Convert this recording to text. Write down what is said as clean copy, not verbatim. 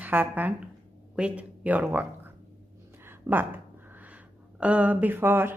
Happen with your work. But before